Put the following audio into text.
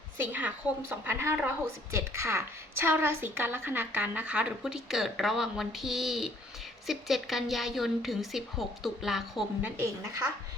สิงหาคม 2567 ค่ะ ชาวราศีกันลัคนากันนะคะ หรือผู้ที่เกิดระหว่างวันที่ 17 กันยายนถึง 16 ตุลาคมนั่นเองนะคะ